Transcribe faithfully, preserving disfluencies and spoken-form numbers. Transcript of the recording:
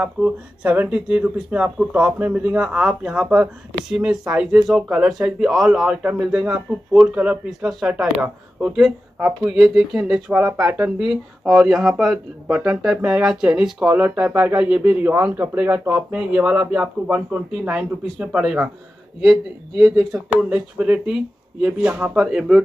आपको seventy three rupees में आपको टॉप में मिलेगा। आप यहाँ पर इसी में साइजेस और कलर साइज भी ऑल आइटम मिल जाएगा आपको। Four colour piece का शर्ट आएगा। ओके, आपको ये देखिए नेक्स्ट वाला पैटर्न भी, और यहाँ पर बटन टाइप में आएगा, Chinese collar type आएगा। ये भी रियॉन कपड़े का टॉप में, ये वाला भी आपको one twenty nine rupees में पड़ेगा। ये ये देख सकते हो नेक्स्ट वेराइटी, ये भी यहाँ पर एम्ब्रॉयडरी।